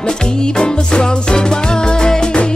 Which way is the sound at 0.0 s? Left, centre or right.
Left.